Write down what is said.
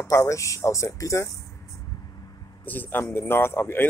Parish of St. Peter. This is the north of the island.